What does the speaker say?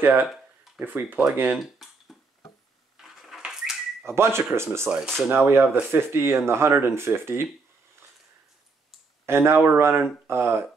At if we plug in a bunch of Christmas lights. So now we have the 50 and the 150. And now we're running